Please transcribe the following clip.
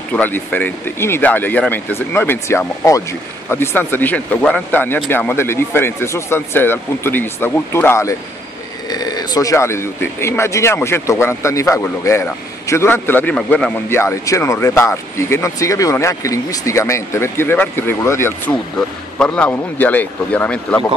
Culturale differente. In Italia chiaramente, se noi pensiamo oggi a distanza di 140 anni abbiamo delle differenze sostanziali dal punto di vista culturale, sociale di tutti. E immaginiamo 140 anni fa quello che era. Cioè durante la prima guerra mondiale c'erano reparti che non si capivano neanche linguisticamente, perché i reparti reclutati al sud parlavano un dialetto, chiaramente la